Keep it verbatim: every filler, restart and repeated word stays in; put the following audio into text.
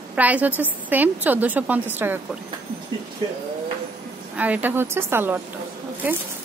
Price হচ্ছে same চোদ্দশো পঞ্চাশ টাকা করে। আর এটা হচ্ছে সালোয়ারটা। ওকে।